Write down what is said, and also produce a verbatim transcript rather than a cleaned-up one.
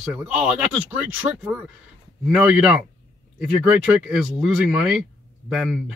Say like, oh, I got this great trick for... No, you don't. If your great trick is losing money, then